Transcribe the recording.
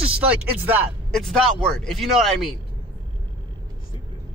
Just like, it's that. It's that word, if you know what I mean. Stupid.